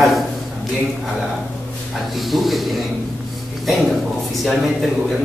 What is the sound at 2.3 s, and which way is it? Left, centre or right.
Speech, centre.